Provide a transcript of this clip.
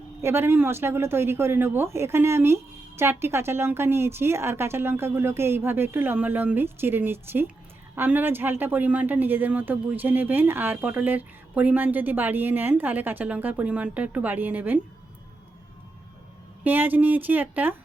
এবার আমি মশলাগুলো তৈরি করে নেব। এখানে আমি 4টি কাঁচা লঙ্কা নিয়েছি, আর কাঁচা লঙ্কাগুলোকে এইভাবে একটু লম্বা লম্বি চিড়ে নিচ্ছি। আপনারা ঝালটা পরিমাণটা নিজেদের মতো বুঝে নেবেন, আর পটলের পরিমাণ যদি বাড়িয়ে নেন তাহলে কাঁচা লঙ্কার পরিমাণটা একটু বাড়িয়ে নেবেন। পেঁয়াজ নিয়েছি একটা।